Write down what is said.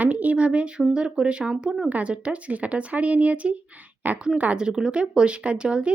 আমি এইভাবে সুন্দর করে সম্পূর্ণ গাজরটা ছিলকাটা ছাড়িয়ে নিয়েছি। এখন গাজরগুলোকে পরিষ্কার জল দিয়ে